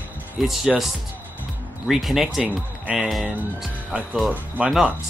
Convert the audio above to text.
It's just reconnecting, and I thought, why not?